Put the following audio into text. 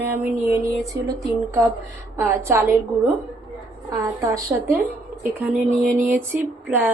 আমি নিয়ে নিয়েছি হলো 3 কাপ চালের গুঁড়ো, আর তার সাথে এখানে নিয়ে নিয়েছি প্রায়।